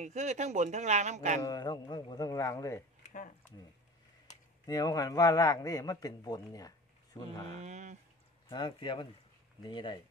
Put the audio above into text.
คือทั้งบนทั้งล่างนำกัน เออ ทั้งบนทั้งล่างเลย ค่ะ นี่ เนี่ย ว่าหันว่าล่างนี่มันเป็นบนเนี่ย 05 หาเสียมันหนีได้